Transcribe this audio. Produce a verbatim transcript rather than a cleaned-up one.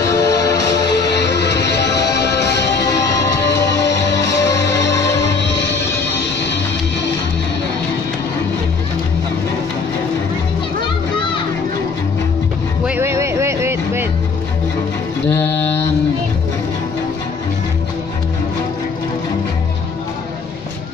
Wait, wait, wait, wait, wait, wait. Dan.